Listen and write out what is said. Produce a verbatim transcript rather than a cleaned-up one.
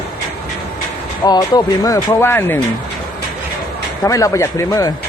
Auto Primer เพราะว่าหนึ่ง ทำให้เราประหยัด primer.